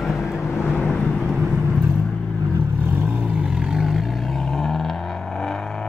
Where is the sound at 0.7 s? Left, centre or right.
Centre.